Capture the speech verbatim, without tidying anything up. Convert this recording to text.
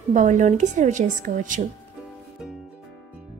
బౌల్లోనికి serve చేసుకోవచ్చు.